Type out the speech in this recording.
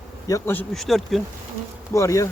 Yaklaşık 3-4 gün bu arıya.